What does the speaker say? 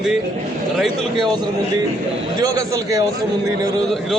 రైతులకే అవసరం ఉంది, ఉద్యోగస్తులకే అవసరం ఉంది. ఈరోజు.